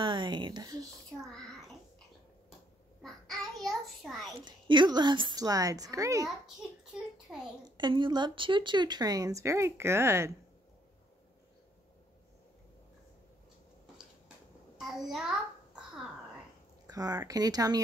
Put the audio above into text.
Slide. I love slides. You love slides. Great. I love choo-choo trains. And you love choo-choo trains. Very good. I love car. Car. Can you tell me